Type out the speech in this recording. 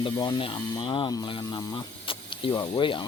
బాగున్నాయి. అమ్మ అమ్మలగన్న అమ్మ, అయ్యో బాబోయ్.